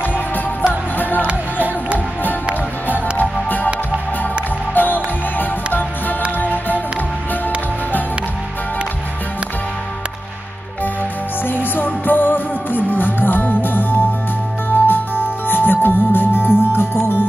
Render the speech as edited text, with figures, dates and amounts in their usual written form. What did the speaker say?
Vanha nainen hunnikolla. Olin vanha nainen hunnikolla. Seison portilla kauan ja kuulen, kuinka koira.